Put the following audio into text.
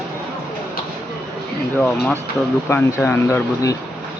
જો મસ્ત દુકાન છે અંદર બધી.